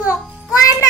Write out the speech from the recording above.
Con.